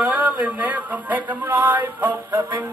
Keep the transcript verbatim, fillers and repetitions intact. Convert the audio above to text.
Girl in there from Peckham Rye pokes her finger.